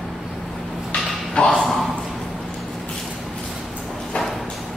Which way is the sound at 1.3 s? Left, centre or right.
Centre.